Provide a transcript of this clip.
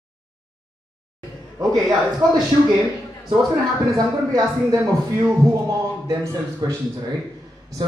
Okay, yeah, it's called the shoe game. So what's going to happen is I'm going to be asking them a few who among themselves questions, right? So.